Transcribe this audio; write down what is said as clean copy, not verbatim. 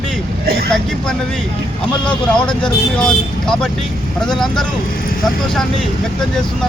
ఈ తగ్గింపు అనేది అమల్లోకి రావడం జరుగుతుంది కాబట్టి ప్రజలందరూ సంతోషాన్ని వ్యక్తం చేస్తున్నారు.